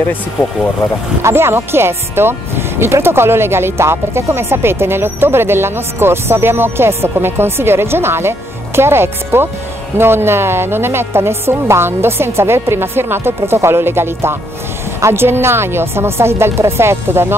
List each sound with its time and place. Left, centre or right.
1.2 s speech: right